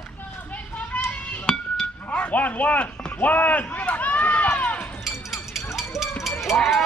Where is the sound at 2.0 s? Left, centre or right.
Left.